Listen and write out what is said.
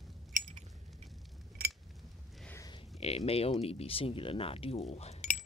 It may only be singular, not dual.